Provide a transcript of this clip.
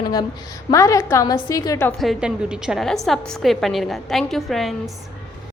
பண்ணுங்கள். மறக்காமல் Secret of Health and Beauty சேனலை சப்ஸ்கிரைப் பண்ணிடுங்க. Thank you friends.